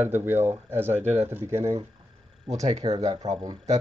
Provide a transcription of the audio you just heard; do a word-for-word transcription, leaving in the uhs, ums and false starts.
Of the wheel, as I did at the beginning, will take care of that problem. That's